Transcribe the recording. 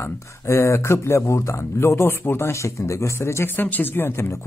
Kıble buradan, lodos buradan şeklinde göstereceksem çizgi yöntemini